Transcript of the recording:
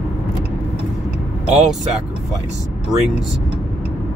All sacrifice brings